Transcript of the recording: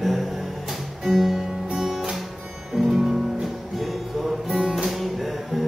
แค่คนนี้เลย